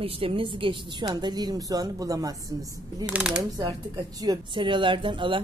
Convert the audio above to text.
İşleminiz geçti. Şu anda lilyum soğanı bulamazsınız. Lilyumlarımız artık açıyor. Seralardan alan